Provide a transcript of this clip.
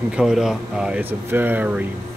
Encoder. It's a very,